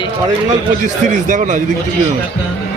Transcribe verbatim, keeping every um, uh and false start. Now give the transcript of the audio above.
Orange মাল পঁচিশ তিরিশ, দেখো না যদি কিছু কিনো।